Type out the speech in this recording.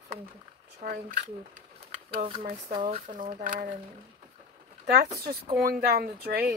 and trying to love myself and all that, and that's just going down the drain.